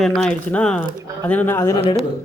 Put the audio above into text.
என்ன ஆயிடுச்சுன்னா, அது என்ன டேடு?